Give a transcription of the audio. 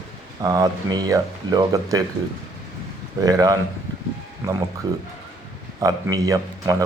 ആത്മീയ ലോകത്തേക്ക് വരാൻ നമുക്ക് ആത്മീയ.